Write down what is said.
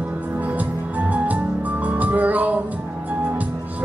Girl.